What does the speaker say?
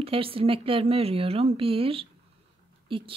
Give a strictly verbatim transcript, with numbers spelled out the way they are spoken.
Ters ilmeklerimi örüyorum. bir, iki.